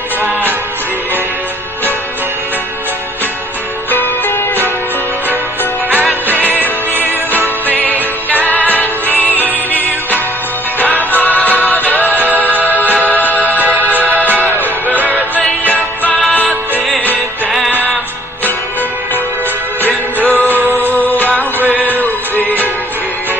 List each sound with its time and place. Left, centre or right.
3.9 s music: left
6.4 s music: left
10.9 s music: left
13.6 s music: right
15.7 s music: left
20.2 s music: left
21.5 s music: right
22.0 s music: left